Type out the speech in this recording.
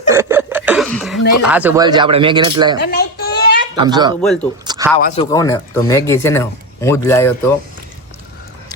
હા, શું બોલ છે, આપણે મેગી નથી લાવ્યા આમ જો. બોલ તું. હા, વાસુ કહું ને તો મેગી છે ને હું જ લાવ્યો તો.